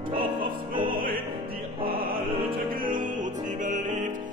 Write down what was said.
Doch aufs Neu die alte Glut sie belebt.